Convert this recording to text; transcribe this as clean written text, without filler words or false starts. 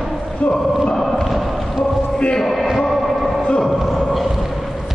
So, hop, biego, hop, so.